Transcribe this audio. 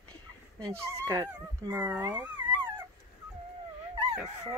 Then she's got Merle. She's got four.